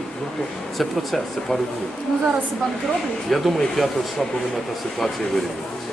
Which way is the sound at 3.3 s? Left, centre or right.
Centre.